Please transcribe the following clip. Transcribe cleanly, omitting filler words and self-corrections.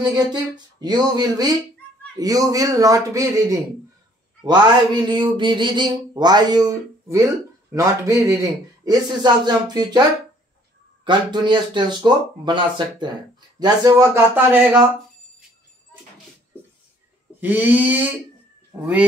Negative, you will not be reading. Why will you be reading? Why you will not be reading. इस हिसाब से हम future continuous tense को बना सकते हैं। जैसे वह गाता रहेगा, he will।